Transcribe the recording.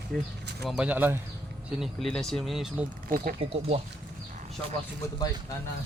Okey, memang banyaklah sini keliling sini semua pokok-pokok buah. InsyaAllah semua terbaik. Nanas.